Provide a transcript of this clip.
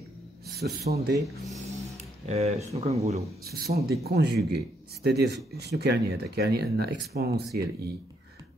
Ce sont des شنو كنقولوا؟ Ce sont des conjugués, c'est-à-dire شنو كيعني هذا؟ كيعني ان exponentielle i.